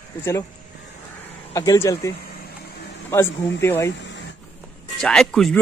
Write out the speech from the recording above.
तो चलो अकेले चलते, बस घूमते भाई, चाहे कुछ भी।